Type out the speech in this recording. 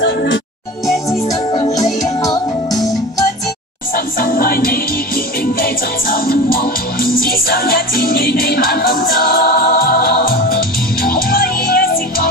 夜只心卻邂逅，深深愛你，決定繼續尋夢，只想一天與你晚風中。可唔可以一時？